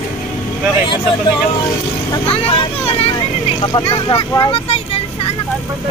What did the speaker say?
Bakit? Nasa pamilya mo? Mama ko, wala na rin eh. Tapat ng Shopwise. Namatay dahil sa anak.